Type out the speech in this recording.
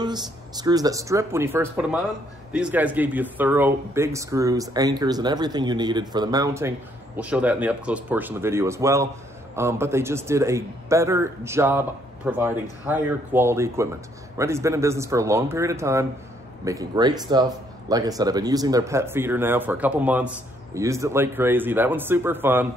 Screws that strip when you first put them on. These guys gave you thorough big screws, anchors, and everything you needed for the mounting. We'll show that in the up-close portion of the video as well. But they just did a better job providing higher quality equipment. Rendy's been in business for a long period of time, making great stuff. Like I said, I've been using their pet feeder now for a couple months. We used it like crazy. That one's super fun.